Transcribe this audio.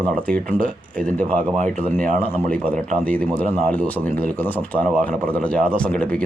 നടത്തിയിട്ടുണ്ട്. ഇതിന്റെ ഭാഗമായിട്ട് തന്നെയാണ് നമ്മൾ ഈ 18-ാം തീയതി മുതൽ 4 ദിവസം നീണ്ടു നിൽക്കുന്ന സംസ്ഥാന വാഹന പ്രചരണ ജാഥ സംഘടിപ്പിക്കുന്നത്.